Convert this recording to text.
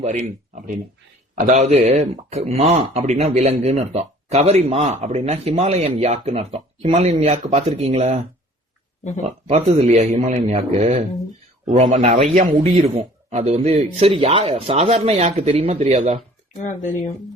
வரின் அப்படின்னு. அதாவது மா அப்படின்னா விலங்குன்னு அர்த்தம். கவரி மா அப்படின்னா ஹிமாலயன் யாக்குன்னு அர்த்தம். ஹிமாலயன் யாக்கு பாத்திருக்கீங்களா? பார்த்தது இல்லையா ஹிமாலயன் யாக்கு? ரொம்ப நிறைய முடி இருக்கும். அது வந்து சரி, சாதாரண யாக்கு தெரியுமா தெரியாதா? தெரியும்.